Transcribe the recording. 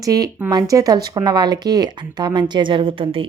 మంచే తలుచుకున్న వాళ్ళకి అంతా మంచే జరుగుతుంది.